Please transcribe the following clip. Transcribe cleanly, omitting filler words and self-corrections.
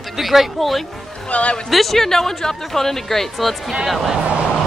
The grate pulling. Well, I was this year no one dropped their phone in the grate, so let's keep it that way.